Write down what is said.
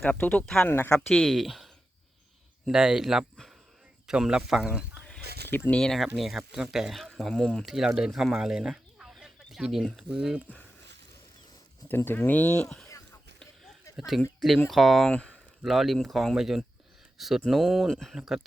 กับทุกๆท่านนะครับที่ ได้รับ ชมรับฟัง คลิปนี้นะครับนี่ครับ ตั้งแต่หัวมุมที่เราเดินเข้ามาเลยนะ ที่ดินปึ๊บ จนถึงนี้ ไปถึงริมคลองล้อริมคลองไปจน สุดนู้นแล้วก็